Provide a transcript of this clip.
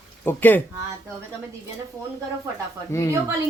Okay. હા, તો હવે તમે દિવ્યાને ફોન કરો ફટાફટ, વિડીયો કોલિંગ.